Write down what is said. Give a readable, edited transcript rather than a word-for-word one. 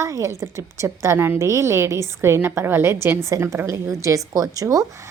Health tip చెప్తానండి. లేడీస్కి అయినా పర్వాలేదు, జెంట్స్ అయినా పర్వాలేదు, యూజ్ చేసుకోవచ్చు.